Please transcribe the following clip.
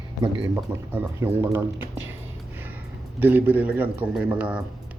Nag-iimbak na, ano, yung mga delivery lang yan kung may mga.